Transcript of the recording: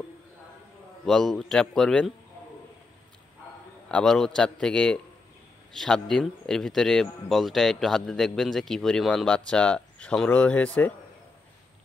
বল trap করবেন। আবারও 4 থেকে 7 দিন এর ভিতরে বলটা একটু হাত দিয়ে দেখবেন যে কী পরিমাণ বাচ্চা সংগ্রহ হয়েছে।